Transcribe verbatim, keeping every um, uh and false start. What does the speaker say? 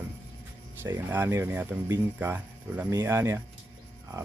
Sa ingon ani ni atong bingka, pero lamian niya.